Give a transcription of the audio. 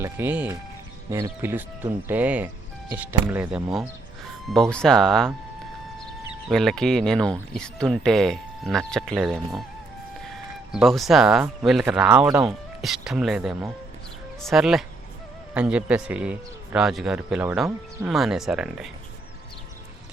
వీళ్ళకి నేను పిలుస్తుంటే ఇష్టం లేదేమో, బహుశా వీళ్ళకి నేను ఇస్తుంటే నచ్చట్లేదేమో, బహుశా వీళ్ళకి రావడం ఇష్టం లేదేమో, సర్లే అని చెప్పేసి రాజుగారు పిలవడం మానేశారండి.